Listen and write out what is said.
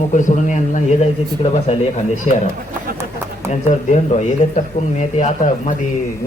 मोकळे सोडून यांना हे जायचं तिकडे बसायला एखाद्या शहरात. यांच्यावर ध्यान राव हे टपकून मी ते आता मध्ये.